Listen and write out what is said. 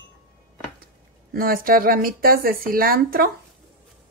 Nuestras ramitas de cilantro.